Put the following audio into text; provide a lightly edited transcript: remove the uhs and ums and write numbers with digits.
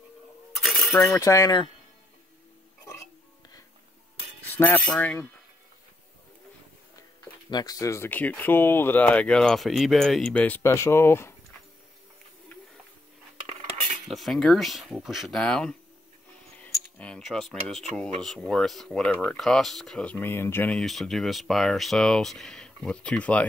Spring retainer. Snap ring. Next is the cute tool that I got off of eBay, eBay special. The fingers, we'll push it down. And trust me, this tool is worth whatever it costs, because me and Jenny used to do this by ourselves with two flat.